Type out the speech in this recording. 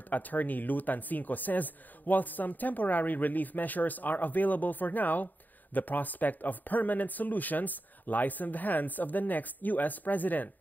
Attorney Lou Tancinco says while some temporary relief measures are available for now, the prospect of permanent solutions lies in the hands of the next U.S. president.